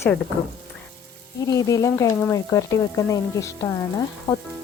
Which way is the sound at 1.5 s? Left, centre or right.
Centre.